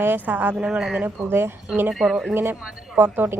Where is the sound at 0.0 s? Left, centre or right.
Right.